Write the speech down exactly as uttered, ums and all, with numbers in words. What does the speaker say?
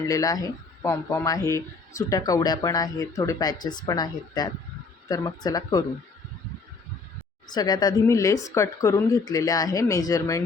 आणलेलं आहे. पॉमपॉम आहे, सुट्या कवड्या पण आहेत, थोडे पॅचेस पण आहेत त्यात. तर मग चला करू. सगळ्यात आधी मी लेस कट करून घेतलेल्या आहे मेजरमेंट.